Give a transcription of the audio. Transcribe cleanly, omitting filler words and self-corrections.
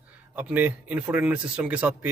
अपने infotainment system के साथ।